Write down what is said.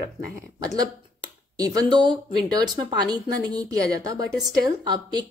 रखना है। मतलब even though winters में पानी इतना नहीं पिया जाता, बट स्टिल आप एक